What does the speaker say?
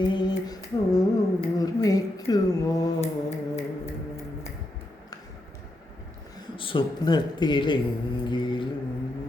ഓർമ്മിക്കുമോ സ്വപ്നത്തിലെങ്കിലും?